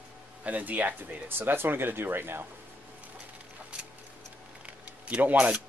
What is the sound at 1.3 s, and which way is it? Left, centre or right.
Speech, right.